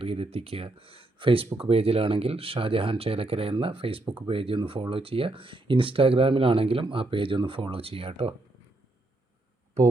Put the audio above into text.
ചെയ്തെത്തിക്കുക. Facebook പേജിലാണെങ്കിൽ Shah Jahan Chelakkara എന്ന Facebook page ഒന്ന് follow ചെയ്യുക. ഇൻസ്റ്റാഗ്രാമിലാണെങ്കിലും ആ പേജ് ഒന്ന് ഫോളോ ചെയ്യുക കേട്ടോ.